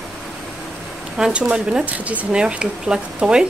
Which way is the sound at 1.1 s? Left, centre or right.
Centre.